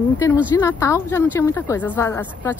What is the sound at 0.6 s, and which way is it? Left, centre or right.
Speech, centre.